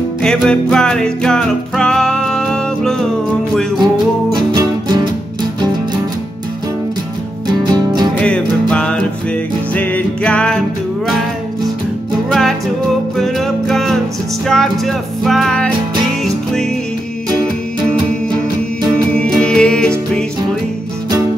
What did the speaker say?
Everybody's got a problem with war. Everybody figures they got the right to open up guns and start to fight. Peace, please, peace, please.